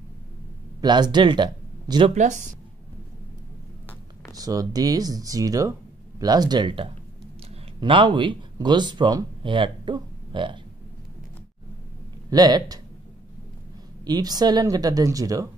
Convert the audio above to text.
plus delta, 0 plus. So this 0 plus delta. Now we goes from here to here. Let epsilon greater than 0.